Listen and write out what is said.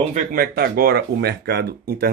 Vamos ver como é que está agora o mercado internacional.